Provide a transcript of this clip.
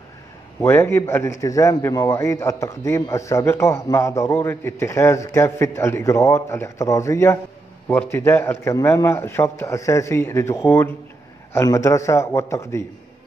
ويجب الالتزام بمواعيد التقديم السابقة مع ضرورة اتخاذ كافة الإجراءات الاحترازية، وارتداء الكمامة شرط أساسي لدخول المدرسة والتقديم.